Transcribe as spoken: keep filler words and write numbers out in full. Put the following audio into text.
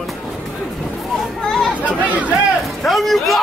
Tell you.